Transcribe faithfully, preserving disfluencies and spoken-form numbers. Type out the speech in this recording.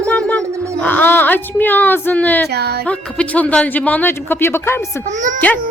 Mam mam. Aa, açmıyor ağzını. Ha, kapı çalındı anneciğim. Banu'cığım, kapıya bakar mısın? Gel.